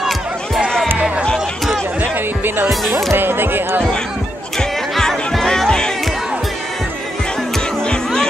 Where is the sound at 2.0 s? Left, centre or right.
Right.